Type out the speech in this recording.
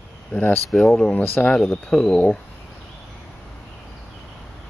that I spilled on the side of the pool.